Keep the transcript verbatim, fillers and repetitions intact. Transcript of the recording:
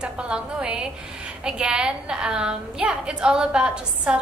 Up along the way. Again, um, yeah, it's all about just subtle.